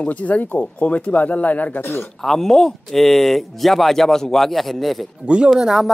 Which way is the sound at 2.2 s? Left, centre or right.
Centre.